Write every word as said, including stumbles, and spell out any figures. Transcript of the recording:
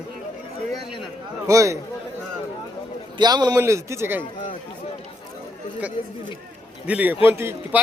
होय, ती आम्हाला म्हणली होती, तिचे काही दिली का? कोणती ती?